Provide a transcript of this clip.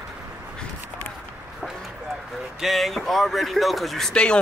Gang, you already know because you stay on.